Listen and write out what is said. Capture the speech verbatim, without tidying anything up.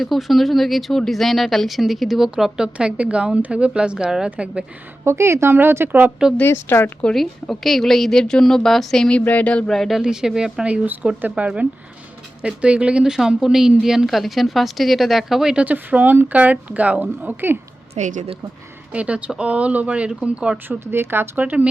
খুব সুন্দর সুন্দর কিছু ডিজাইনার কালেকশন দেখিয়ে দিব। ক্রপ টপ থাকবে, গাউন থাকবে, প্লাস গারারা থাকবে। ওকে, তো আমরা হচ্ছে ক্রপ টপ দিয়ে স্টার্ট করি। ওকে, এগুলো ঈদের জন্য বা semi bridal, bridal হিসেবে আপনারা ইউজ করতে পারবেন। তো এগুলো কিন্তু সম্পূর্ণ ইন্ডিয়ান কালেকশন। ফার্স্টে যেটা দেখাবো এটা হচ্ছে ফ্রন্ট কাট গাউন। ওকে, এই যে দেখুন, এটা হচ্ছে অল ওভার এরকম কট সুতো দিয়ে কাজ করে। এটা।